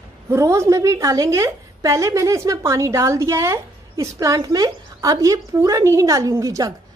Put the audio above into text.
रोज में भी डालेंगे। पहले मैंने इसमें पानी डाल दिया है इस प्लांट में, अब ये पूरा नहीं डालूंगी जग।